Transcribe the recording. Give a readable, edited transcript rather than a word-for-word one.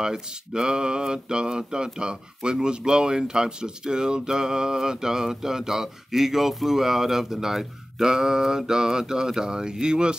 Lights, da, da, da, da. Wind was blowing, time stood still, da, da, da, da. Eagle flew out of the night, da, da, da, da. He was